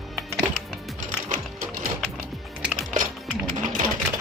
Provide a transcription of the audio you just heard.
หมุนนะครับ